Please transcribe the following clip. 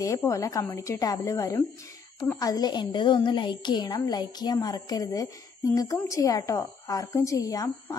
ഇതേപോലെ കമ്മ്യൂണിറ്റി ടാബിൽ വരും. അപ്പം അതിൽ എന്റേതൊന്ന് ലൈക്ക് ചെയ്യണം, ലൈക്ക് ചെയ്യാൻ മറക്കരുത്. നിങ്ങൾക്കും ചെയ്യാം കേട്ടോ, ആർക്കും ചെയ്യാം.